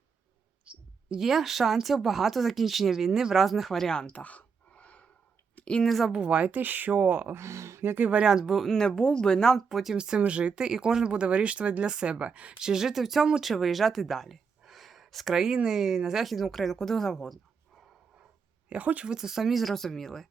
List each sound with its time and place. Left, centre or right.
0.6 s clicking: right
1.2 s speech: centre
4.1 s a sound: left
5.8 s speech: centre
6.1 s speech: right
7.3 s speech: right
7.9 s speech: right
8.2 s speech: centre
8.5 s speech: centre
9.6 s speech: centre
10.0 s speech: right; by 17.8 s centre
18.7 s speech: right
19.0 s speech: centre